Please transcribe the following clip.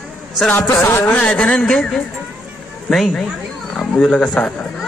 Sir आप तो साथ में आए थे ना इनके? नहीं, मुझे लगा साथ।